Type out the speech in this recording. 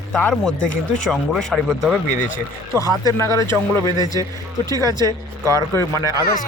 তার মধ্যে কিন্তু চংগুলো সারিবদ্ধভাবে বেঁধেছে। তো হাতের নাগালে চংগুলো বেঁধেছে, তো ঠিক আছে, কার মানে আদার্স।